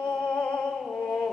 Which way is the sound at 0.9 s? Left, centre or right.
Centre.